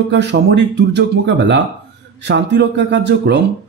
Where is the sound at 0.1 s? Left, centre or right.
Right.